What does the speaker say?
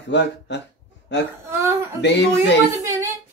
Bak. Bak. Ah, doyurmadı Baby face. Beni.